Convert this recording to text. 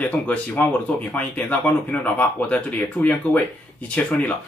谢栋哥，喜欢我的作品，欢迎点赞、关注、评论、转发。我在这里祝愿各位一切顺利了。